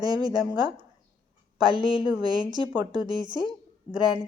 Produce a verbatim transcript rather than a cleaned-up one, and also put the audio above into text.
అదేవిధంగా పల్లీలు వేయించి పొట్టు తీసి గ్రైండ్.